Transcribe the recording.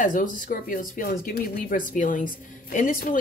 Those are Scorpio's feelings. Give me Libra's feelings. In this